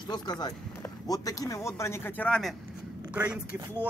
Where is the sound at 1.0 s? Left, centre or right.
Left.